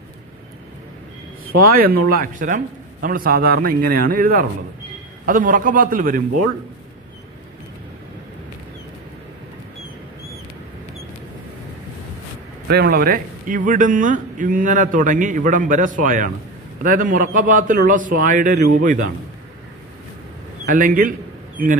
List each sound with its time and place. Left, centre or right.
1.5 s a man's voice: right
12.6 s a man's voice: right
20.6 s a man's voice: right